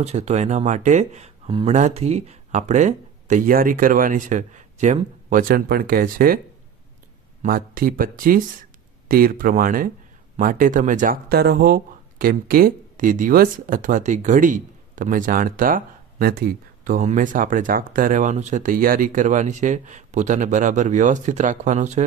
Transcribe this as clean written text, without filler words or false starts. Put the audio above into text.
છે. તો એના માટે હમણાંથી આપણે તૈયારી કરવાની છે. જેમ વચન પણ કહે છે માથ્થી 25:13 પ્રમાણે, માટે તમે જાગતા રહો, કેમ કે તે દિવસ અથવા તે ઘડી તમે જાણતા નથી. તો હંમેશા આપણે જાગતા રહેવાનું છે, તૈયારી કરવાની છે, પોતાને બરાબર વ્યવસ્થિત રાખવાનું છે.